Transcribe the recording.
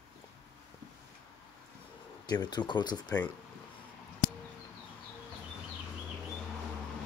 Give it two coats of paint.